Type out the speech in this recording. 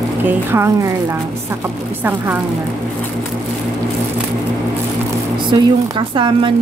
Okay, hanger lang. Isang hanger. So, yung kasama